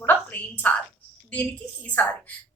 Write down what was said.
కూడా plain sorry. దీనికి ఈ సారీ.